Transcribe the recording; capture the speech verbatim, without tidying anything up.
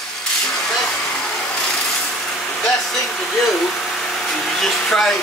The best, the best thing to do is you just try.